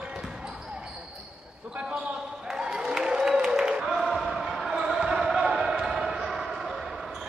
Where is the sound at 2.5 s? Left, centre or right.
Centre.